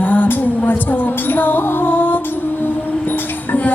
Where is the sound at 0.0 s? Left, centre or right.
Left.